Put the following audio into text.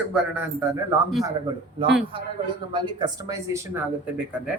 ಬರೋಣ ಅಂತಂದ್ರೆ long ಹಾರಗಳು. Long ಹಾರಗಳು ನಮ್ಮಲ್ಲಿ ಕಸ್ಟಮೈಸೇಷನ್ ಆಗುತ್ತೆ ಬೇಕಾದ್ರೆ.